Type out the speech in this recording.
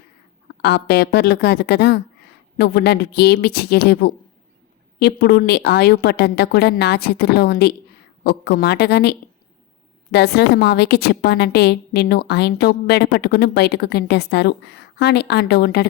ఆ పేపర్లు కాదు కదా, నువ్వు నన్ను ఏమి చెయ్యలేవు. ఇప్పుడు నీ ఆయువు పట్టంతా కూడా నా చేతుల్లో ఉంది. ఒక్క మాటగాని దశరథ మావయ్యకి చెప్పానంటే నిన్ను ఆ ఇంట్లో బెడ పట్టుకుని బయటకు గెంటేస్తారు అని అంటూ ఉంటాడు.